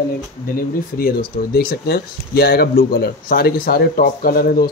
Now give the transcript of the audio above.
Delivery free है दोस्तों। देख सकते हैं ये आएगा ब्लू कलर, सारे के सारे टॉप कलर है दोस्तों।